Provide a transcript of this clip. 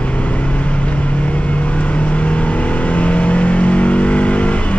(no speech)